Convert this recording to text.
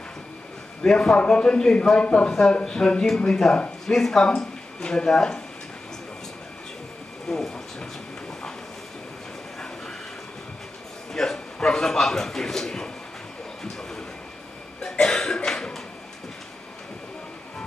We have forgotten to invite Professor Sanjeev Mridha. Please come to the dais. Yes, Professor Patra, please.